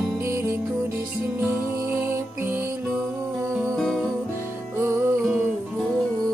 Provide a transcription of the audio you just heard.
Diriku di sini pilu. Oh.